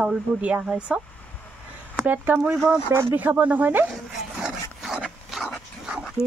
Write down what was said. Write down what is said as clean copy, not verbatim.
চাউলবোৰ দিয়া হয় চব। পেট কামুৰিব, পেট বিষাব নহয়নে?